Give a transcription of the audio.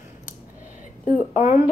Uw arm.